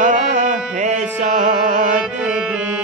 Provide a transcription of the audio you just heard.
है सादगी।